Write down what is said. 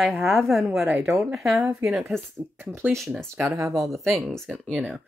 I have and what I don't have, you know, because completionist, got to have all the things, and, you know.